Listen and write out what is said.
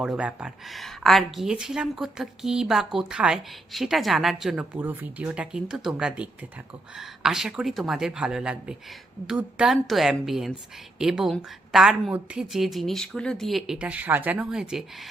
বড় ব্যাপার। আর গিয়েছিলাম কোথাও কি বা কোথায় সেটা জানার জন্য পুরো ভিডিওটা কিন্তু তোমরা দেখতে থাকো, আশা করি তোমাদের ভালো লাগবে। দুর্দান্ত অ্যাম্বিয়েন্স এবং তার মধ্যে যে জিনিসগুলো দিয়ে এটা সাজানো হয়েছে।